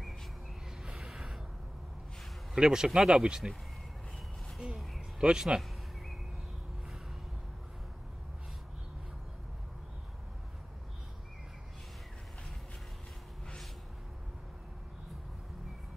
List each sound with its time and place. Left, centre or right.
0.8 s gasp: centre
2.5 s speech: centre
5.2 s speech: centre